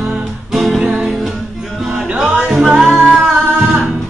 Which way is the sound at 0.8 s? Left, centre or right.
Centre.